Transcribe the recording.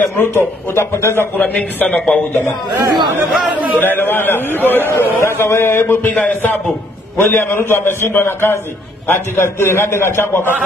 Ruto, utapoteza kura mingi sana kwa huyu jamaa. Unaelewana? Sasa wewe hebu piga hesabu. William Ruto ameshindwa na kazi, ati Rigathi Gachagua.